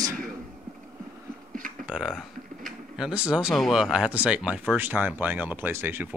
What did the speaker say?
But, you know, this is also, I have to say, my first time playing on the PlayStation 4.